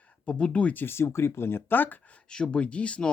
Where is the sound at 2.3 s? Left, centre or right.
Centre.